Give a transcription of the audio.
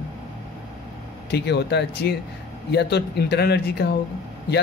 ठीक है, होता है या तो इंटरनल एनर्जी का होगा या।